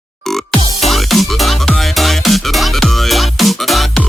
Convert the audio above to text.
(no speech)